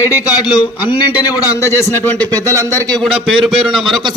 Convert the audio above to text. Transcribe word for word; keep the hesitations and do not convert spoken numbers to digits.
ID కార్డులు అన్నింటినీ కూడా అందజేసినటువంటి పెద్దలందరికీ కూడా పేరు పేరున మరొక.